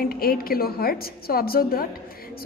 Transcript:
8 kilohertz. So observe that. So